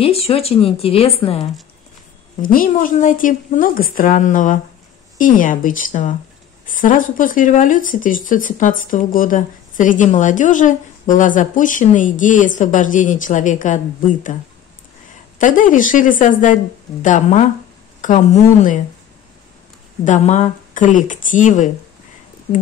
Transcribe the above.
Вещь очень интересная. В ней можно найти много странного и необычного. Сразу после революции 1917 года среди молодежи была запущена идея освобождения человека от быта. Тогда решили создать дома коммуны, дома коллективы.